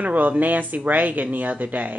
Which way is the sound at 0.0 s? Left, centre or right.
Right.